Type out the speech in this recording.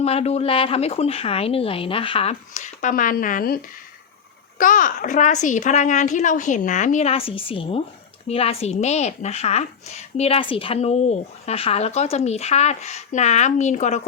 มาดูแลทำให้คุณหายเหนื่อยนะคะ ประมาณนั้น ก็ราศีพลังงานที่เราเห็นนะ มีราศีสิงห์มีราศีเมษนะคะ มีราศีธนูนะคะ แล้วก็จะมีธาตุน้ำมีนกรก